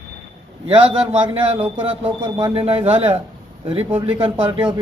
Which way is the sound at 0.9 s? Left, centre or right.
Right.